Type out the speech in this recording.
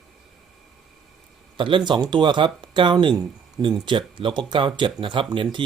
ตัดเล่น 2 ตัวครับ 91 17 แล้วก็ 97 นะครับ เน้นที่